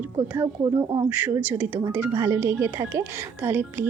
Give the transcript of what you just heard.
কোথাও কোনো অংশ যদি তোমাদের ভালো লেগে থাকে তাহলে প্লিজ।